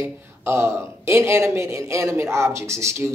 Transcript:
Inanimate and animate objects, excuse